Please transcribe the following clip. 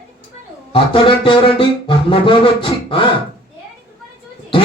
అతడంటే ఎవరండి? బర్నబా వచ్చి.